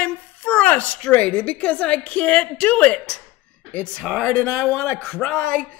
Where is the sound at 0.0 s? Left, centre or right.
Left.